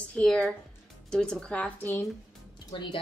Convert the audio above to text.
Here doing some crafting. What do you guys?